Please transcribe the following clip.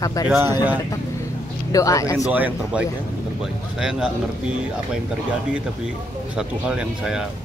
Kabar Ya. Doa. Saya pengen doa yang terbaik ya, yang terbaik. Saya nggak ngerti apa yang terjadi, tapi satu hal yang saya